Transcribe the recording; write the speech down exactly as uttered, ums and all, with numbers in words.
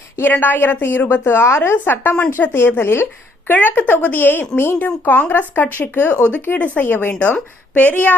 இரண்டாயிரத்து இருபத்தி ஆறு சட்டமன்ற தேர்தலில் கிழக்கு தொகுதியை மீண்டும் காங்கிரஸ் கட்சிக்கு ஒதுக்கீடு செய்ய வேண்டும். பெரியார்.